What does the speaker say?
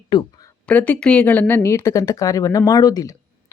ಪ್ರತಿಕ್ರಿಯೆಗಳನ್ನು ನೀಡ್ತಕ್ಕಂಥ ಕಾರ್ಯವನ್ನು ಮಾಡೋದಿಲ್ಲ.